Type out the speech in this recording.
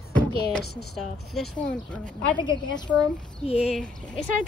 Gas and stuff. This one, I have to get gas for him. Yeah. It's like.